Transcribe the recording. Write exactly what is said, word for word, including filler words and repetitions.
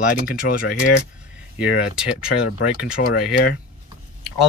Lighting controls right here, your uh, trailer brake control right here. All